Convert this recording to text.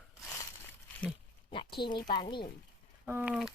นี่ น่ะคีมีปานนี่ โอ